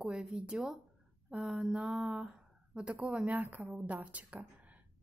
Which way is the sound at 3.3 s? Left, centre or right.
Right.